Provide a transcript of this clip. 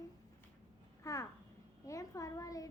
ఏం పర్వాలేదు.